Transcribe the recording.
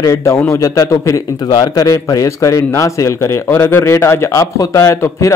Rate down हो जाता है तो फिर इंतज़ार करें, परहेज़ करें, ना सेल करें। और अगर रेट आज अप होता है तो फिर।